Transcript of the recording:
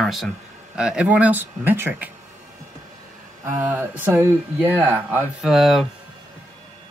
Everyone else, metric. So yeah, I've.